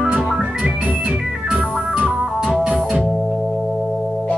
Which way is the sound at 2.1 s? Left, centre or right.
Centre.